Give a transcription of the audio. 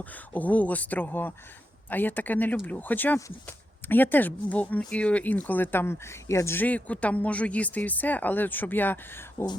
гострого. А я таке не люблю. Хоча я теж інколи там і аджику там можу їсти і все, але щоб я.